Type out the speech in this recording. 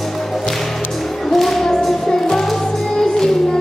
Bo